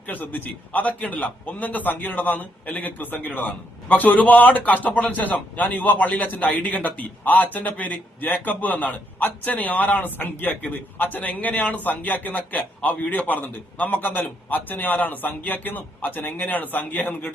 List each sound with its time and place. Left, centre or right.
0.1 s a man's voice: left